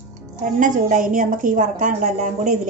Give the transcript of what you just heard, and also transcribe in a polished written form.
എണ്ണ ചൂടായി. ഇനി നമുക്ക് ഈ വറക്കാനുള്ള എല്ലാം കൂടി ഇതിൽ.